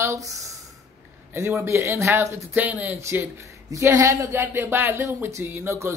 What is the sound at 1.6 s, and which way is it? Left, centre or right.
Speech, right.